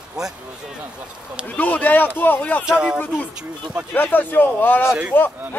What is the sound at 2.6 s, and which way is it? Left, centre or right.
Speech, centre.